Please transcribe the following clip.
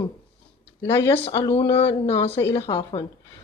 ला यसअलूना नास इल्हाफन।